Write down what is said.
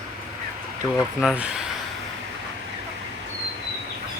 তো আপনার।